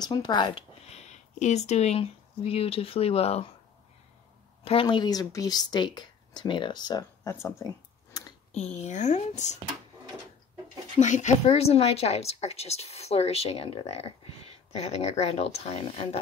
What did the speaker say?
This one thrived. Is doing beautifully well. Apparently these are beefsteak tomatoes, so that's something. And my peppers and my chives are just flourishing under there. They're having a grand old time, and that